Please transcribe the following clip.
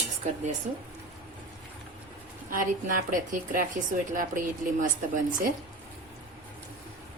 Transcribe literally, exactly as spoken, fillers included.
Mix કરી દઈશું. આ રીતના આપણે થીક રાખીશું એટલે આપણી ઇડલી મસ્ત બનશે.